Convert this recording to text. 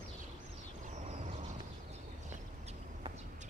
(no speech)